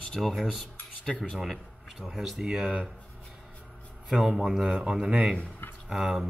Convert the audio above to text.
Still has stickers on it. Still has the film on the name.